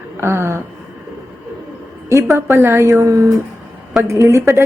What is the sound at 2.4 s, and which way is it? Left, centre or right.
A woman's voice, right.